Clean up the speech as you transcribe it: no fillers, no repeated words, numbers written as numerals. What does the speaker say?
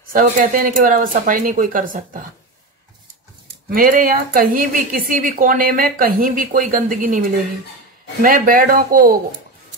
सब कहते हैं इनके बराबर सफाई नहीं कोई कर सकता। मेरे यहाँ कहीं भी किसी भी कोने में कहीं भी कोई गंदगी नहीं मिलेगी। मैं बेडों को